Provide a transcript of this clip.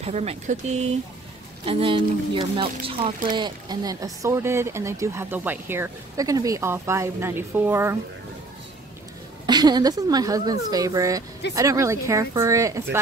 Peppermint cookie, and then your milk chocolate, and then assorted, and they do have the white here. They're going to be all $5.94. And this is my husband's favorite. I don't really care for it. It's